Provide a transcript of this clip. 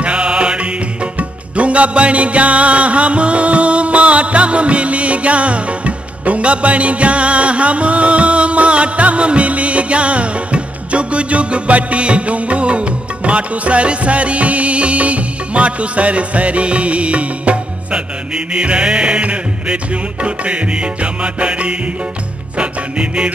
ढूंगा बन गया हम माटम मिली गया, ढूंगा बन गया हम माटम मिली गया। जुग जुग बटी डूंगू माटू सरसरी, माटू सरसरी। सदनी निरैण रे झूठ तेरी जमादरी, सदनी।